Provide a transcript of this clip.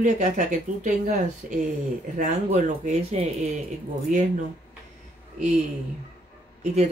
Que hasta que tú tengas rango en lo que es el gobierno y te